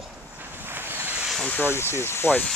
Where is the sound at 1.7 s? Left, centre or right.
Left.